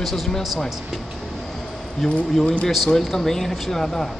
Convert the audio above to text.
Suas dimensões. E o inversor ele também é refrigerado a água.